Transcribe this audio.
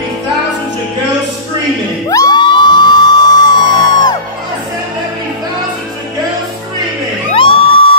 Thousands of girls screaming. I said there'd be thousands of girls screaming.